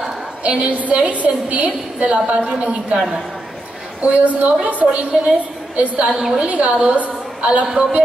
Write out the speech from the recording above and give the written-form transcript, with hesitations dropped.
En el ser y sentir de la patria mexicana, cuyos nobles orígenes están muy ligados a la propia.